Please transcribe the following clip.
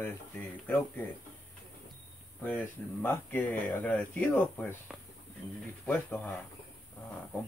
Creo que pues más que agradecidos, pues dispuestos a